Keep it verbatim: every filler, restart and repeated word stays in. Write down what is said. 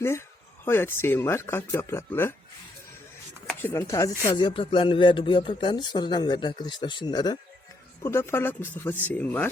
Hoya çiçeğim var. Kalp yapraklı. Şuradan taze taze yapraklarını verdi. Bu yapraklarını sonradan verdi arkadaşlar şunları. Burada parlak Mustafa çiçeğim var.